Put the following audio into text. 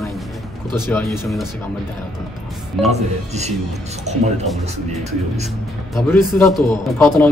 ないんで、今年は優勝目指して頑張りたいなと思ってます。なぜ自身はそこまでダブルスに強いですか？ダブルスだとパートナー